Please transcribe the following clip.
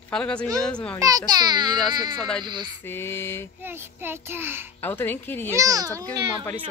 Fala com as meninas, Maurício. Tá sumida, ela sente saudade de você. A outra nem queria, gente. Só porque o irmão apareceu.